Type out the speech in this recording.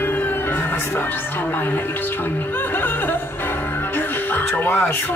Never stop. Just stand by and let you destroy me. Rachel Weisz.